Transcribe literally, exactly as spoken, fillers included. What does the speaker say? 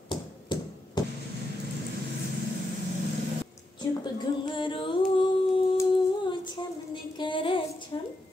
चुप घुंघरू छम कर छम।